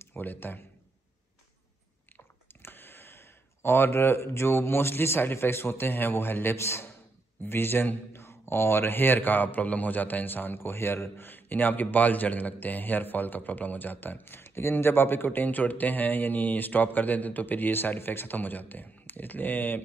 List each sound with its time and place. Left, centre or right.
0.1 s a man's voice: left
2.6 s speech: left
7.4 s a man's voice: left